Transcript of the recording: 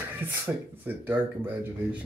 It's like it's a dark imagination.